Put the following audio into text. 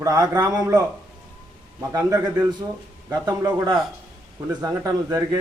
ఇప్పుడు ఆ గ్రామంలో మాకందరికీ తెలుసు, గతంలో కూడా కొన్ని సంఘటనలు జరిగాయి.